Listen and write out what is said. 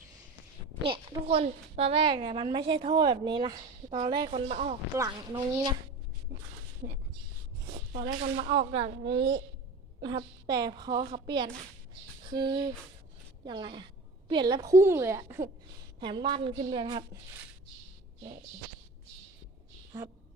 เนี่ยทุกคนตอนแรกเนี่ยมันไม่ใช่ท่อแบบนี้นะ ตอนแรกมันมาออกหลังตรงนี้นะ เนี่ย ตอนแรกมันมาออกหลังนี้ นะครับ แต่พอเขาเปลี่ยนอะ คือ ยังไงอะเปลี่ยนแล้วพุ่งเลยอะ แถมลั่นขึ้นด้วยนะครับ นี่ ครับ